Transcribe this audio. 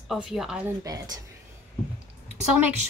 of your island bed. So make sure.